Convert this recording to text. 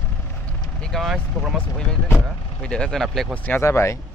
Hey guys, प्रग्रामाव सफैबाय जोङो। फैदो, जोंना फ्लेग हस्टिंआ जाबाय।